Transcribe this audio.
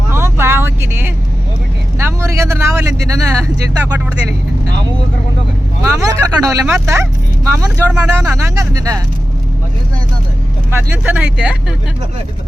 ಹ್ಞೂಪ, ಹೋಗ್ತೀನಿ. ನಮ್ಮೂರಿಗೆ ಅಂದ್ರೆ ನಾವಲ್ಲಿ ಅಂತೀನಿ, ನಾನು ಜಿಗ್ತಾ ಕೊಟ್ಬಿಡ್ತೀನಿ. ಮಾಮೂನ್ ಕರ್ಕೊಂಡು ಹೋಗ್ಲೆ ಮತ್ತ? ಮಾಮೂನ್ ಜೋಡ್ ಮಾಡವನ ಹಂಗದ ನಿನ್ನ. ಮೊದ್ಲಿಂದನ ಐತೆ.